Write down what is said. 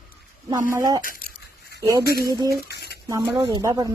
നമ്മളെ ഏത് രീതിയിൽ നമ്മളോട് ഇടപെടണം.